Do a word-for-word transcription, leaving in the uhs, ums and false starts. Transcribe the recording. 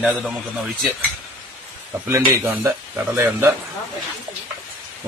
അതിനകത്ത് നമുക്കൊന്ന് ഒഴിച്ച് കപ്പലണ്ടിയൊക്കെ ഉണ്ട്, കടലയുണ്ട്.